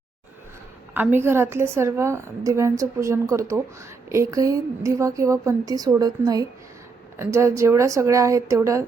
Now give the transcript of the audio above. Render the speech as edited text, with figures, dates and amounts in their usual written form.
आम्ही घरातले सर्व दिव्यांचं पूजन करतो. एकही दिवा किंवा पणती सोडत नाही. जेवढ्या सगळ्या आहेत तेवढ्या.